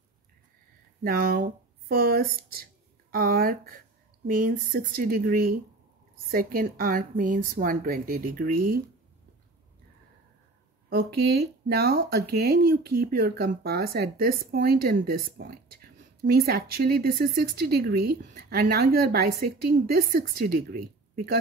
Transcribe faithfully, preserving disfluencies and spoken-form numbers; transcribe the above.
Now first arc means sixty degree, second arc means one twenty degree. Okay, now again you keep your compass at this point and this point. Means actually this is sixty degree and now you are bisecting this sixty degree because